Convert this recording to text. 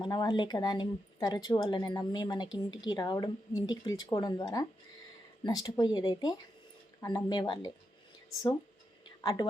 మన వాళ్ళే కదా అని తరచూ వాళ్ళని నమ్మి మనకి ఇంటికి రావడం, ఇంటికి పిలుచుకోవడం ద్వారా నష్టపోయేదైతే ఆ నమ్మే వాళ్ళే. సో. అటువంటి.